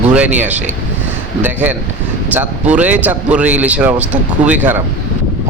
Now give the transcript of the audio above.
ঘুরে নিয়ে আসে। দেখেন চাঁদপুরের ইলিশের অবস্থা খুবই খারাপ।